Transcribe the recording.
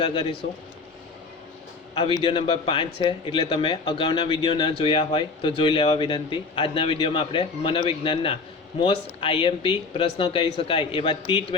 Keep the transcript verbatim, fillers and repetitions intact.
કરીશું. આ video number પાંચ છે, એટલે તમે અગાઉના વિડીયો ન જોયા હોય તો જોઈ લેવા વિનંતી. આજના વિડીયોમાં આપણે મનોવિજ્ઞાનના મોસ્ટ આઈએમપી પ્રશ્નો કહી શકાય એવા ટી.